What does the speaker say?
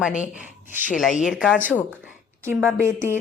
মানে সেলাইয়ের কাজ হোক কিংবা বেতের।